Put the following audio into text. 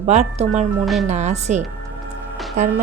তোমার মনে না আসে, তার।